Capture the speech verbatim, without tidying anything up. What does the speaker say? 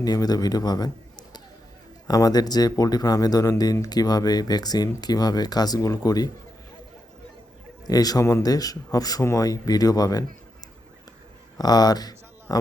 নিয়মিত ভিডিও পাবেন। আমাদের যে পোলট্রি ফার্মে দৈনন্দিন কিভাবে ভ্যাকসিন, কিভাবে কাজগুলো করি, এই সম্বন্ধে সব সময় ভিডিও পাবেন। আর।